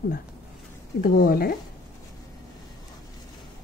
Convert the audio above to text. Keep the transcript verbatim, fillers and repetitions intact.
ഇതുപോലെ.